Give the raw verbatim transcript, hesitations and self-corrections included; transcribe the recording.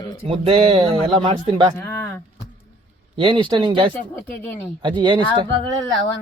ಮುದ್ದೆ ಎಲ್ಲ ಮಾಡಿಸ್ತೀನಿ ಬಾ. ಏನ್ ಇಷ್ಟ ನಿಂಗೆ ಜಾಸ್ತಿ? ಕೂತಿದ್ದೀನಿ. ಅಜ್ಜಿ, ಏನ್ ಇಷ್ಟ? ಬಗಳಿಲ್ಲ.